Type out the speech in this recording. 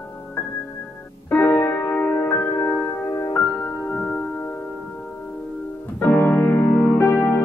(no speech)